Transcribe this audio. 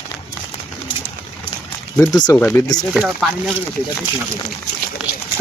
বিদ্যুৎ চমকায়, বিদ্যুৎ চমকায়। পানি না সেটা বেশি না।